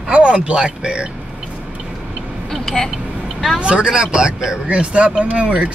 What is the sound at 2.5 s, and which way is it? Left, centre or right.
Vehicle, centre.